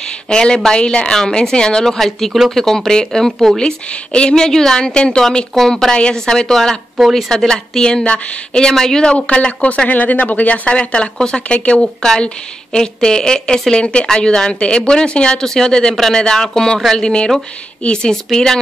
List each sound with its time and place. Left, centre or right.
0.3 s speech: centre
1.9 s a woman's voice: centre
3.5 s speech: left
4.4 s a woman's voice: centre
12.0 s a woman's voice: centre
16.9 s a woman's voice: left